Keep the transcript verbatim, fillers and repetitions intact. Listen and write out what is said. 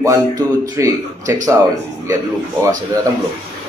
One, two, three, check sound. Lihat dulu, oh, sudah datang belum?